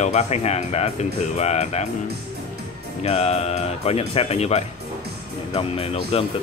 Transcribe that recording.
Bác khách hàng đã từng thử và đã có nhận xét là như vậy. Dòng này nấu cơm cực.